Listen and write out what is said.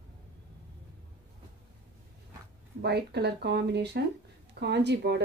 White colour combination, Kanchi border.